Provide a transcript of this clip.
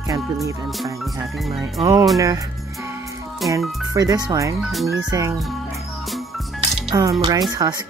Can't believe I'm finally having my own. And for this one, I'm using rice husk.